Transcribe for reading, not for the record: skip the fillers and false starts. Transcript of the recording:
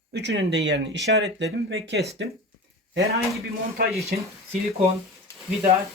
Üçünün de yerini işaretledim ve kestim. Herhangi bir montaj için silikon, vida.